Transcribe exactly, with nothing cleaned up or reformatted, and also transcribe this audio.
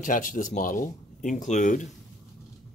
Attached to this model include